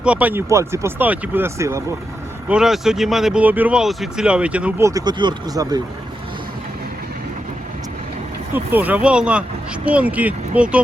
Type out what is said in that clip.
Клапанів пальці поставити, і буде сила, бо вже сьогодні в мене було обірвалось, від ціля витягнув болтик, отвертку забив. Тут теж волна, шпонки, болтом.